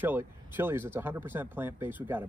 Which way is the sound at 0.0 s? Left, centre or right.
Centre.